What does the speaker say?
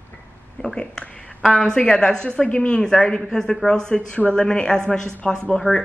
Okay. So yeah, that's just like giving me anxiety because the girl said to eliminate as much as possible her